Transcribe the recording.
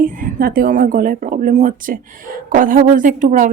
তাতেও আমার গলায় প্রবলেম হচ্ছে, কথা বলতে একটু প্রবলেম।